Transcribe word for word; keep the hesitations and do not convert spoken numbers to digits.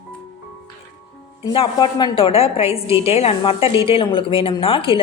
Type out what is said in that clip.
இந்த அப்பார்ட்மெண்ட்டோட price detail and மற்ற detail உங்களுக்கு வேணும்னா கீழே.